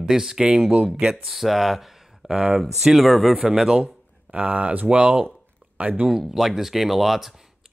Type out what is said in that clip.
This game will get silver Würfel medal as well. I do like this game a lot.